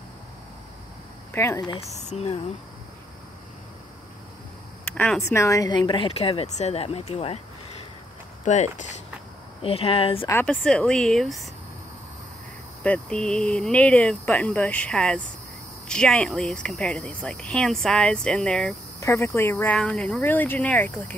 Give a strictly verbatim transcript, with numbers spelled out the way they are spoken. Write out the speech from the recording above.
Apparently they smell. I don't smell anything, but I had COVID, so that might be why. But it has opposite leaves, but the native buttonbush has giant leaves compared to these, like hand-sized, and they're perfectly round and really generic looking.